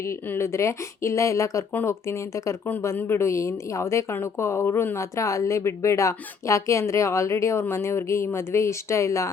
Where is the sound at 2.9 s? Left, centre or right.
Left.